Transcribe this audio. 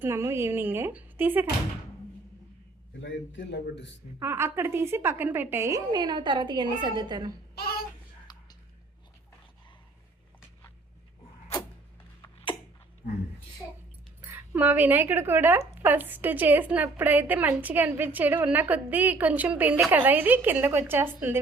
ఈవినింగే తీసే ఇలా ఎత్తి ఇలా పెట్టిస్తుంది. అక్కడ తీసి పక్కన పెట్టాయి, నేను తర్వాత ఇవన్నీ సర్దుతాను. మా వినాయకుడు కూడా ఫస్ట్ చేసినప్పుడైతే మంచిగా అనిపించాడు. ఉన్న కొద్దీ కొంచెం పిండి కదా ఇది కిందకు వచ్చేస్తుంది.